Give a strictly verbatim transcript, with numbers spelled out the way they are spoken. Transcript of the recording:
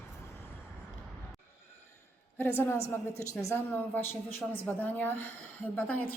Rezonans magnetyczny za mną, właśnie wyszłam z badania. Badanie